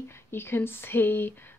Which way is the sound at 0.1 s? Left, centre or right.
Left.